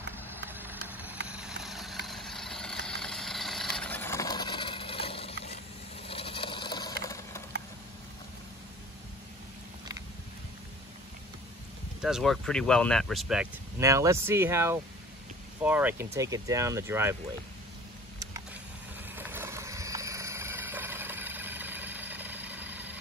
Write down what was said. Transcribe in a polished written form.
It does work pretty well in that respect. Now let's see how far I can take it down the driveway.